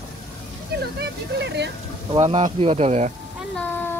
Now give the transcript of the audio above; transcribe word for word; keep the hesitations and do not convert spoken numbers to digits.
Iki lho kayak dikelir ya. Warna asli padahal ya. Halo.